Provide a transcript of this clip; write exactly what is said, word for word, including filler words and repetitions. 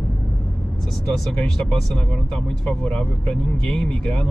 Essa situação que a gente tá passando agora não tá muito favorável pra ninguém migrar.